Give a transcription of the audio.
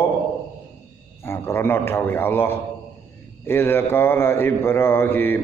Nah, karena dawuh Allah, idz qala Ibrahim.